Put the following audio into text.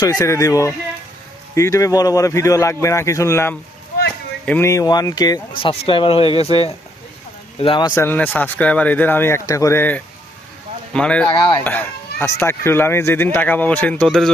ছেড়ে দিব। ইউটিউবে বড় বড় ভিডিও লাগবে না কি শুনলাম। এমনি 1K subscriber হয়ে গেছে আমার চ্যানেলে সাবস্ক্রাইবার, এদের আমি একটা করে মানে আস্তাগফিরুল্লাহ, আমি যেদিন টাকা পাবো সেদিন তোদের।